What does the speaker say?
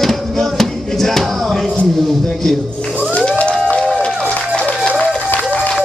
Nothing gonna keep me down. Thank you. Thank you.